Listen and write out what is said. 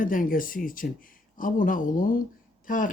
Dengesi için abone olun.